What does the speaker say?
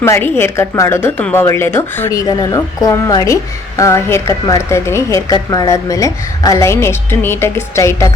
ಮಾಡಿ hair cut ಮಾಡೋದು ತುಂಬ ಒಳ್ಳೆಯದು. ನೋಡಿ, ಈಗ ನಾನು ಕೋಮ್ ಮಾಡಿ ಹೇರ್ ಕಟ್ ಮಾಡ್ತಾ ಇದ್ದೀನಿ. ಹೇರ್ ಕಟ್ ಮಾಡಾದ್ಮೇಲೆ ಆ ಲೈನ್ ಎಷ್ಟು ನೀಟಾಗಿ ಸ್ಟ್ರೈಟಾಗಿ.